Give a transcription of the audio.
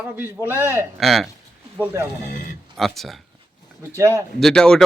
18-20 বলে। হ্যাঁ। বলতে পারবো না। আচ্ছা। বুঝছেন? যেটা ওইটা।